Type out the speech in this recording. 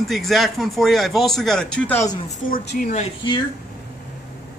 The exact one for you. I've also got a 2014 right here.